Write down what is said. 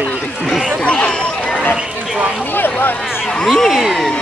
Me.